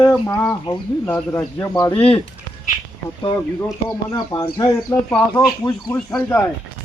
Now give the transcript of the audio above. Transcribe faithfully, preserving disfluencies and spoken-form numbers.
માં હવની લાજ રાખજે મારી. આ તો વીરો તો મને પારખા એટલે જ પાછો ખુશ ખુશ થઈ જાય.